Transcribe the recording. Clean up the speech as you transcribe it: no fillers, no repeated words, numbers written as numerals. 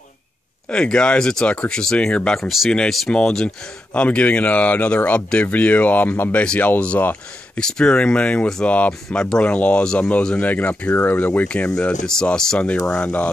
Hey guys, it's Christian sitting here back from C&H Small Engine. I'm giving another update video. I was experimenting with my brother-in-law's Mosin Nagant up here over the weekend. It's Sunday around